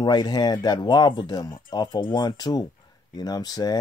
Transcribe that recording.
Right hand that wobbled him off a 1-2. You know what I'm saying?